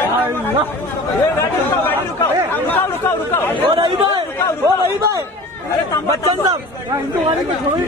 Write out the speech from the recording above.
ओ रवि भाई, ओ रवि भाई, बच्चन साहब।